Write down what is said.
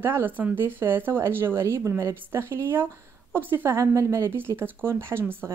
على تنظيف سواء الجواريب والملابس الداخلية وبصفه عامة الملابس اللي كتكون بحجم صغير.